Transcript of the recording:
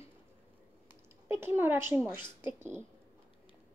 It came out actually more sticky.